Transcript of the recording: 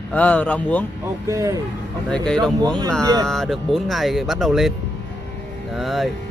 Rau muống. Ok. Đây cây rau muống là được 4 ngày bắt đầu lên. Đây.